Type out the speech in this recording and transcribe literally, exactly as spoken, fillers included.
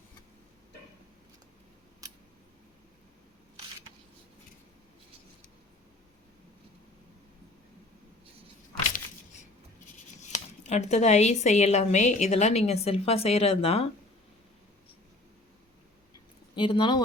அடுத்தது ஐ செய்யலாமே. இதெல்லாம் நீங்கள் செல்ஃபாக செய்கிறது தான், இருந்தாலும்.